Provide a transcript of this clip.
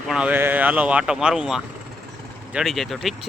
પણ હવે હાલો આટો મારવું, જડી જાય તો ઠીક છે.